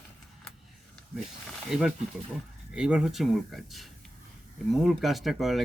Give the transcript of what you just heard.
বেশ, এইবার কী করব? এইবার হচ্ছে মূল কাজ। মূল কাজটা করার।